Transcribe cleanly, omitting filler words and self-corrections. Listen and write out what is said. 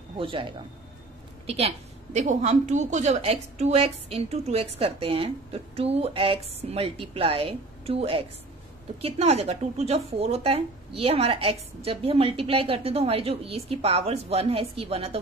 हो जाएगा। ठीक है, देखो हम 2 को जब x 2x into 2x करते हैं तो 2x multiply 2x तो कितना हो जाएगा, 2 2 जब 4 होता है। ये हमारा x जब भी हम मल्टीप्लाई करते हैं तो हमारी जो ये इसकी पावर्स 1 है, इसकी 1 है, तो।